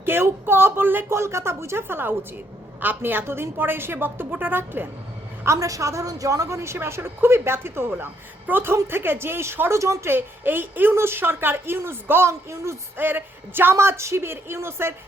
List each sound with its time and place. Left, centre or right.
0.0 s a woman's voice: right
1.2 s a woman's voice: right
5.5 s a woman's voice: right
10.1 s a woman's voice: right
12.3 s a woman's voice: right
13.0 s a woman's voice: right
13.7 s a woman's voice: right